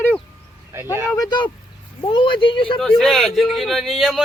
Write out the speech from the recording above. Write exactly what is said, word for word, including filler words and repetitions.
અને હવે તો બહુ વધી ગયું છે એ તો છે જિંદગીનો નિયમ.